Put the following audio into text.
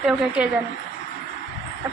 ওকে কে জানে।